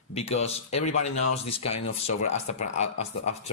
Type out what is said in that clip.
Because everybody knows this kind of software after